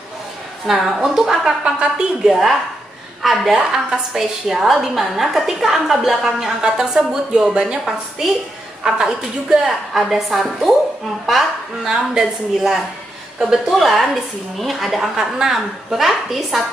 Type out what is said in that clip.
Nah, untuk akar pangkat 3 ada angka spesial di mana ketika angka belakangnya angka tersebut, jawabannya pasti angka itu juga. Ada 1, 4, 6, dan 9. Kebetulan di sini ada angka 6. Berarti 1